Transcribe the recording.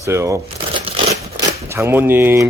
장모님.